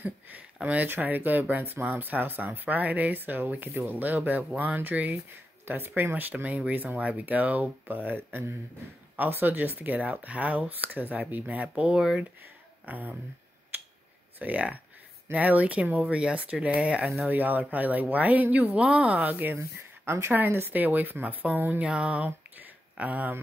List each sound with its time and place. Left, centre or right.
0.0 s speech: right
11.7 s speech: centre
12.8 s speech: right
14.4 s speech: right
20.1 s a woman's voice: right
20.3 s speech: right
21.8 s speech: centre